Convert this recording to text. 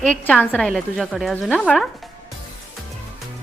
एक चान्स राहिलाय तुझ्याकडे अजून हा बाळा.